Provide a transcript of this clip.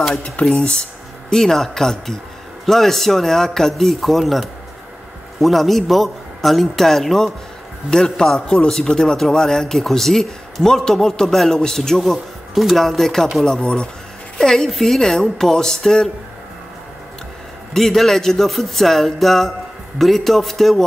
Twilight Prince in HD. La versione HD con un amiibo all'interno del pacco, lo si poteva trovare anche così. Molto molto bello questo gioco, un grande capolavoro. E infine un poster di The Legend of Zelda Breath of the